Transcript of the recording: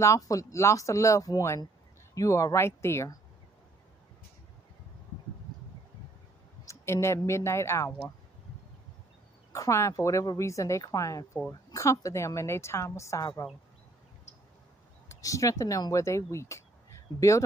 lost a loved one, you are right there in that midnight hour, crying for whatever reason they're crying for. Comfort them in their time of sorrow. Strengthen them where they're weak. Build